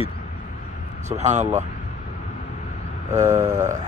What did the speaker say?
سبحان الله.